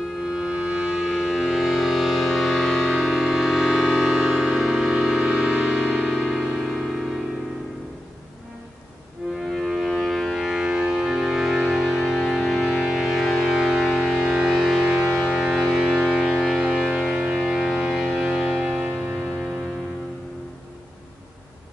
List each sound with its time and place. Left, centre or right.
0.2 s music: centre
4.1 s music: centre
5.2 s music: right; by 7.1 s centre
9.5 s civil defense siren: centre
10.4 s music: centre
14.2 s a sound: centre
14.8 s music: right
15.3 s music: centre
16.2 s a sound: centre
16.6 s music: centre
17.1 s music: right
17.4 s music: centre